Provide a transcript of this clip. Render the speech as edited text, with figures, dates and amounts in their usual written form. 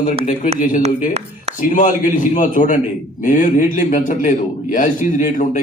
అందరికి రిక్వెస్ట్ చేసేది ఒకటి, సినిమాలకి వెళ్ళి సినిమా చూడండి. మేమేం రేట్లు ఏం పెంచట్లేదు, యాజ్ రేట్లు ఉంటాయి.